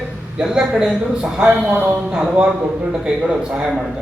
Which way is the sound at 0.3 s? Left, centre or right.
Centre.